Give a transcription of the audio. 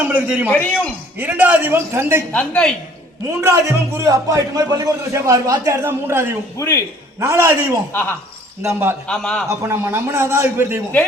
நம்மளுக்கு தெரியுமா? தெரியும். இரண்டாவது தெய்வம் தந்தை. தந்தை. மூன்றாவது தெய்வம் குரு. அப்பா இட்டு மாதிரி பள்ளிக்கூடத்துல சேர்ப்பாரு வாத்தியார் தான் மூன்றாவது தெய்வம். குரு. நாலாவது தெய்வம் ஆஹா. இந்த அம்பாள். ஆமா. அப்ப நம்ம நம்பினாதான் அதுக்கு பேர் தெய்வம்.